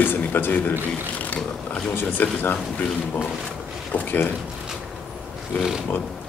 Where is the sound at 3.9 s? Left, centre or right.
Left.